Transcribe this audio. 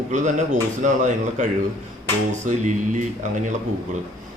പൂക്കൾ തന്നെ റോസിനാണ് അതിനുള്ള കഴിവ്. റോസ്, ലില്ലി അങ്ങനെയുള്ള പൂക്കൾ.